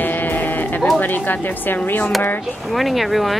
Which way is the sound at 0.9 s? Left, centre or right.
Left.